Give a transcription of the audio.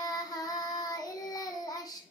إلا الأشقى.